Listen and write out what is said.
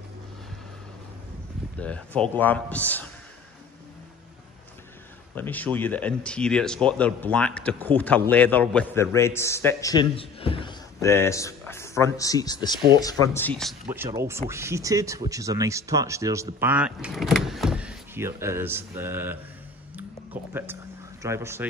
The fog lamps. Let me show you the interior. It's got their black Dakota leather with the red stitching. The front seats, the sports front seats, which are also heated, which is a nice touch. There's the back. Here is the cockpit, driver's side.